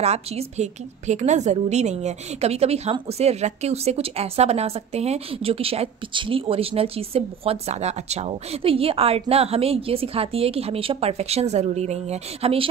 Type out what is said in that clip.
ख़राब चीज़ फेंकना ज़रूरी नहीं है। कभी कभी हम उसे रख के उससे कुछ ऐसा बना सकते हैं जो कि शायद पिछली ओरिजिनल चीज़ से बहुत ज़्यादा अच्छा हो। तो ये आर्ट ना हमें ये सिखाती है कि हमेशा परफेक्शन ज़रूरी नहीं है, हमेशा।